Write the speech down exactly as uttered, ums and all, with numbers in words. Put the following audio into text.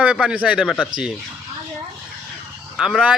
পানির চাহিদা মেটাচ্ছি আমরা।